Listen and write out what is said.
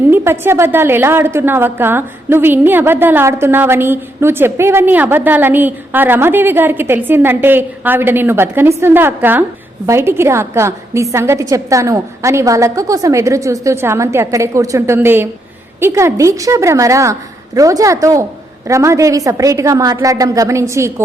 ఇన్ని పచ్చి అబద్ధాలు ఎలా ఆడుతున్నావక్క? నువ్వు ఇన్ని అబద్ధాలు ఆడుతున్నావని, నువ్వు చెప్పేవన్నీ అబద్ధాలని ఆ రమాదేవి గారికి తెలిసిందంటే ఆవిడ నిన్ను బతకనిస్తుందా అక్క? బయటికి రా అక్క, నీ సంగతి చెప్తాను అని వాళ్ళక్క కోసం ఎదురు చూస్తూ చామంతి అక్కడే కూర్చుంటుంది. ఇక దీక్ష భ్రమర రోజాతో రమాదేవి సపరేట్గా మాట్లాడడం గమనించి.